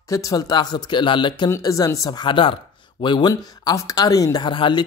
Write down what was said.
ክትፈልጣ ክትክእል ኣለክን እዘን ሰብ ሓዳር። ወይ እውን ኣፍቃሪ እንድሕር ሃሊክ።